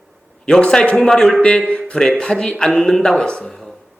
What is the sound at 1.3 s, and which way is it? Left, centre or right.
A man's voice, left.